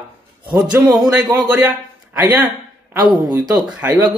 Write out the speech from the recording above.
ହଜମ ହଉନାହିଁ, କଣ କରିବା ଆଜ୍ଞା? ଆଉ ତ ଖାଇବାକୁ।